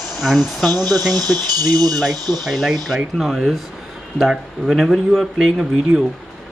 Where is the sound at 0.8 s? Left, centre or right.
Right.